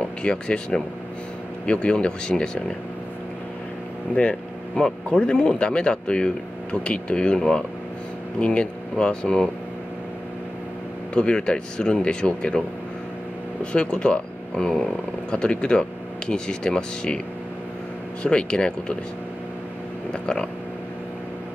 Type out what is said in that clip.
旧約聖書でもよく読んでほしいんですよね。で、まあこれでもうダメだという時というのは、人間は飛び降りたりするんでしょうけど、そういうことはカトリックでは禁止してますし、それはいけないことです。だから。